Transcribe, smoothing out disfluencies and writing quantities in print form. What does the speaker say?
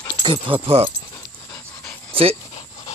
Good pup pup. Sit.